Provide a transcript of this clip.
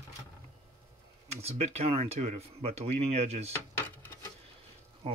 It's a bit counterintuitive, but the leading edges